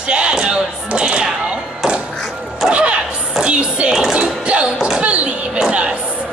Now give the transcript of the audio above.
Shadows now. Perhaps you say you don't believe in us.